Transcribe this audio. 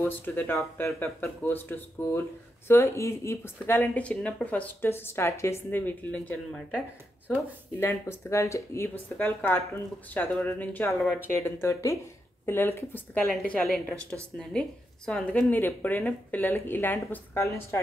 Goes to the doctor, Pepper goes to school. So ఈ పుస్తకాలంటే చిన్నప్పుడు first start చేసింది వీటి నుంచి అనమాట. సో ఇలాంటి పుస్తకాలు, ఈ పుస్తకాలు కార్టూన్ బుక్స్ చదవడం నుంచి అలవాటు చేయడంతో పిల్లలకి పుస్తకాలు అంటే చాలా ఇంట్రెస్ట్ వస్తుందండి. సో అందుకని మీరు ఎప్పుడైనా పిల్లలకి ఇలాంటి పుస్తకాలను స్టార్ట్.